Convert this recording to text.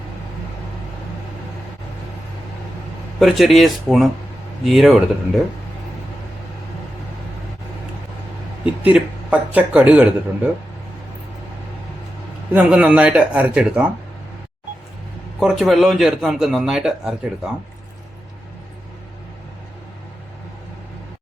ഒരു ചെറിയ സ്പൂണ് ജീരകം എടുത്തിട്ടുണ്ട്. ഇത്തിരി പച്ചക്കടുക് എടുത്തിട്ടുണ്ട്. ഇത് നമുക്ക് നന്നായിട്ട് അരച്ചെടുക്കാം. കുറച്ച് വെള്ളവും ചേർത്ത് നമുക്ക് നന്നായിട്ട് അരച്ചെടുക്കാം.